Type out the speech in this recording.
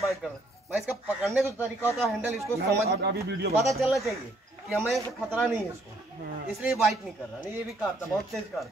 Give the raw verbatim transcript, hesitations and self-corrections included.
Bite कर रहा है। मैं इसका पकड़ने का तरीका होता है हैंडल, इसको समझ अभी वीडियो पता चलना चाहिए कि हमें ऐसे खतरा नहीं है इसको, इसलिए बाइट नहीं कर रहा। नहीं ये भी काटता, बहुत तेज काटता।